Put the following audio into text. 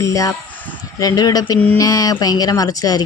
ഇല്ല. രണ്ടുപേരുടെ പിന്നെ ഭയങ്കര മറിച്ചിലായിരിക്കും.